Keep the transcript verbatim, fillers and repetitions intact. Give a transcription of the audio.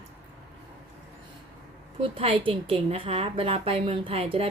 พูดไทยเก่งๆนะคะ เวลาไปเมืองไทยจะได้